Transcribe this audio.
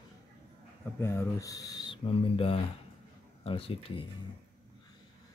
Tapi harus memindah LCD.